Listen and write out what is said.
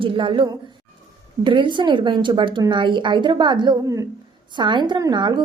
జిల్లాల్లో డ్రిల్స్ నిర్వహించబడుతున్నాయి. హైదరాబాద్లో సాయంత్రం 4.